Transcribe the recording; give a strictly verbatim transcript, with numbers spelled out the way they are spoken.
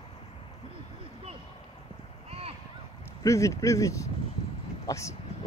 Plus vite, plus vite. Ah, si.